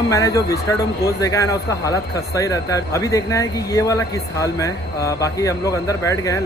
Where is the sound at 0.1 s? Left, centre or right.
Centre.